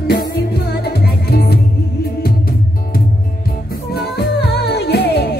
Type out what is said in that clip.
Love you more than I can see. Oh, yeah.